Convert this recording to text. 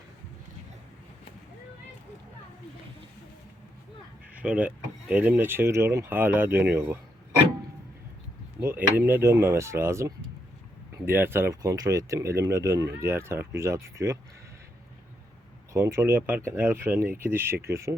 Şöyle elimle çeviriyorum, hala dönüyor bu. Bu elimle dönmemesi lazım. Diğer taraf kontrol ettim. Elimle dönmüyor. Diğer taraf güzel tutuyor. Kontrol yaparken el freni iki diş çekiyorsunuz.